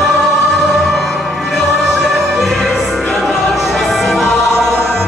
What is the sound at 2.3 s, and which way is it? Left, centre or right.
Opera, centre.